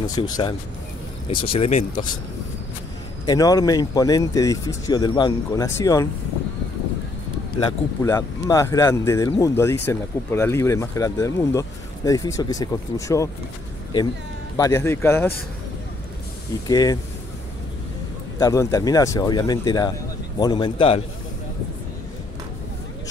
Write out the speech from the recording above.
No se usan esos elementos. Enorme, imponente edificio del Banco Nación, la cúpula más grande del mundo, dicen, la cúpula libre más grande del mundo, un edificio que se construyó en varias décadas y que tardó en terminarse, obviamente era monumental.